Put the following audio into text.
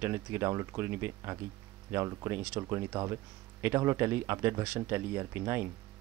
Internet থেকে download করে নিবে, আগেই ডাউনলোড করে ইনস্টল করে নিতে হবে। এটা হলো Tally update version, Tally ERP 9।